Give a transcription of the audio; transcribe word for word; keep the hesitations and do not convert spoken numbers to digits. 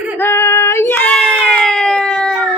Uh, yay!